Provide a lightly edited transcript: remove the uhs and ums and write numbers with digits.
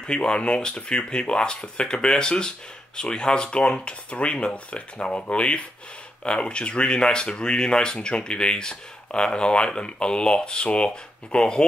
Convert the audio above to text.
I've noticed a few people asked for thicker bases, so he has gone to 3mm thick now, I believe, which is really nice. They're really nice and chunky, these, and I like them a lot. So we've got a whole